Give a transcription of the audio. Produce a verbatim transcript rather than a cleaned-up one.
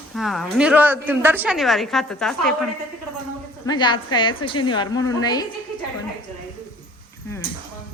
हा, मी रोज दर शनिवारी खातच असते पण. पावडे तर तिकडे बनवलेच होते. म्हणजे आज काय असं शनिवार म्हणून नाही. तिची खिचडी खायची राहिली होती. हम्म. मग.